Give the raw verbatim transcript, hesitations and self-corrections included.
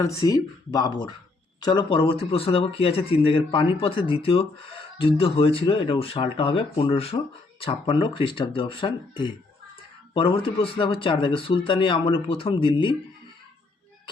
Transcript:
C Babur. চলো পরবর্তী প্রশ্ন দেখো কী আছে। তিন দাগের পানিপথে দ্বিতীয় যুদ্ধ হয়েছিল, এটা সালটা হবে পনেরোশো ছাপ্পান্ন খ্রিস্টাব্দে, অপশান এ। পরবর্তী প্রশ্ন দেখো চার দাগে সুলতানি আমলে প্রথম দিল্লি।